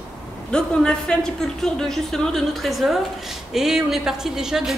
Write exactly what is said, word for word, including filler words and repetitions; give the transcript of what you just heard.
Donc on a fait un petit peu le tour de justement de nos trésors et on est parti déjà de